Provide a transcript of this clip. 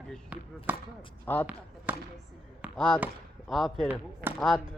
Geçici protez var. At. At. Aferin. At.